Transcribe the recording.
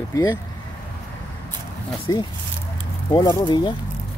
El pie, así, o la rodilla.